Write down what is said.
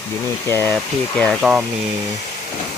อยู่นี่แกพี่แกก็มี